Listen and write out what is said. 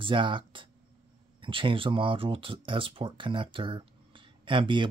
Xact and change the module to S-port connector and be able